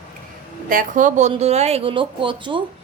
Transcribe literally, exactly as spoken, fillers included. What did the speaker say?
দেখো বন্ধুরা, এগুলো কচু।